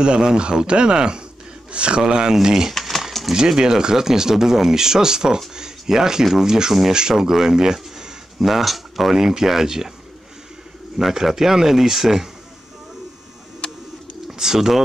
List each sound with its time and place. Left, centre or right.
0.0 s speech: centre
2.7 s pigeon: centre
3.3 s speech: centre
11.0 s speech: centre
14.2 s speech: centre